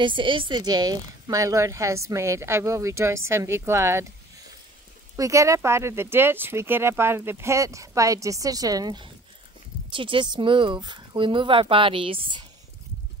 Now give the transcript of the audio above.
This is the day my Lord has made. I will rejoice and be glad. We get up out of the ditch. We get up out of the pit by decision to just move. We move our bodies.